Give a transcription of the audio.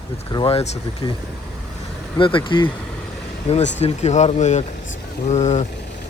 Відкривається такий, не настільки гарно, як.